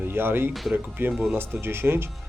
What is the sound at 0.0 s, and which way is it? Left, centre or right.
Speech, right.